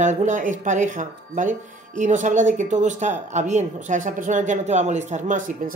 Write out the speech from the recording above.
Alguna expareja, ¿vale? Y nos habla de que todo está a bien, o sea, esa persona ya no te va a molestar más. Si pensabas